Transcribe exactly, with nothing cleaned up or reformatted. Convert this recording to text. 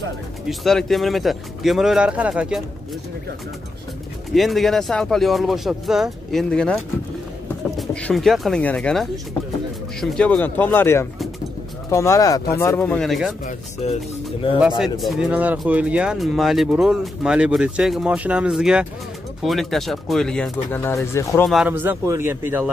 Yuztalik temir metal. Gemoroylari qanaqa aka? Endigina sal-pal yorilib boshlabdi-da, endigina shumka qilingan ekan, a? Shumka bo'lgan, tomlari ham. Tomlari, tomlari bo'lmagan ekan. Laset sidinalar qo'yilgan, Malibu rul, Malibu richak mashinamizga polik tashlab qo'yilgan, ko'rganlaringizdek, xromlarimizdan qo'yilgan pedallar.